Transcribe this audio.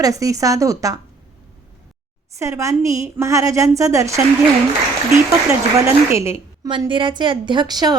प्रतिसाद होता. सर्वांनी महाराजांचं दर्शन घेऊन दीप प्रज्वलन केले. मंदिराचे अध्यक्ष.